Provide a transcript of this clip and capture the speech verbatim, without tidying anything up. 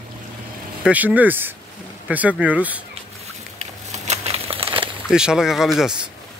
Peşindeyiz. Pes etmiyoruz. İnşallah yakalayacağız.